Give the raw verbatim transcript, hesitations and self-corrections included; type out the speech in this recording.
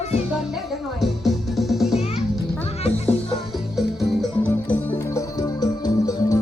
สิเกินได้จังหน่อย